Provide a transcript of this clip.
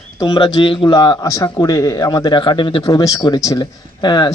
তোমরা যেগুলো আশা করে আমাদের একাডেমিতে প্রবেশ করেছিলে, হ্যাঁ।